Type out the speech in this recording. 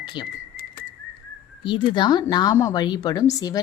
இதுதான் நாம் வழிபடும்.